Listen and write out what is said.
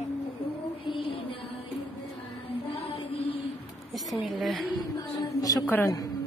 بسم الله. شكرا.